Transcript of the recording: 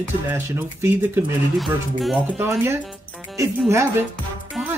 International Feed the Community Virtual Walkathon yet? If you haven't, why